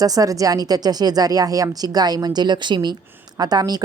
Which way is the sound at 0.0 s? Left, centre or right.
Right.